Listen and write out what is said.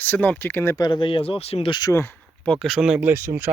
Синоптики не передає зовсім дощу, поки що найближчим часом.